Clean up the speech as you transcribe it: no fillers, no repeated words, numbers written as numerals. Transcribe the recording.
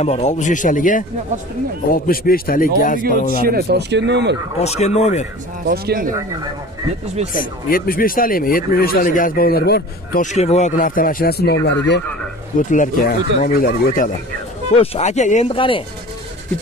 Bor 65 taligi, 65 talik gaz ballonlarimiz. Toshkent nomer. Toshkent nomer. Toshkentda. 75 talik. 75 talikmi? 75 talik gaz ballonlar bor. Toshkent viloyatining avtomashinasi nomlariga o'tilar ekan, nomlariga o'tadi. Xo'sh, aka, endi qarang.